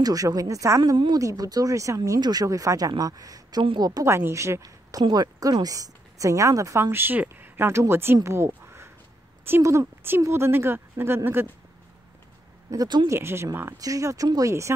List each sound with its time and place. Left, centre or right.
0.0 s a woman's voice: right
2.1 s a woman's voice: right
4.0 s a woman's voice: right
5.0 s a woman's voice: right
8.6 s a sound: right
9.6 s a woman's voice: right
12.7 s speech: right
13.1 s a woman's voice: right
13.7 s a woman's voice: right